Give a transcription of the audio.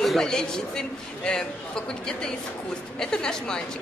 Болельщицы факультета искусств. Это наш мальчик.